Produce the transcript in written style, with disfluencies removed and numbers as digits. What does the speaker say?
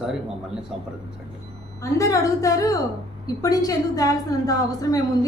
ఒకసారి మమ్మల్ని సంప్రదించండి. అందరు అడుగుతారు, ఇప్పటి నుంచి ఎందుకు తేవాల్సినంత అవసరం ఏముంది?